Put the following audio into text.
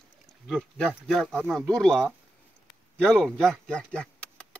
Dur gel gel Adnan dur la. Gel oğlum gel gel gel.